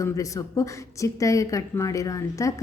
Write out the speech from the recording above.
ಕೊತ್ತಂಬರಿ ಸೊಪ್ಪು, ಚಿಕ್ಕದಾಗಿ ಕಟ್ ಮಾಡಿರೋ ಅಂಥ.